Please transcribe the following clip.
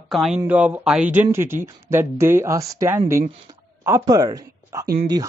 kind of identity that they are standing upper in the